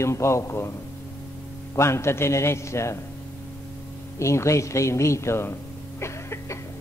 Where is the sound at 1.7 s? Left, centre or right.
Left.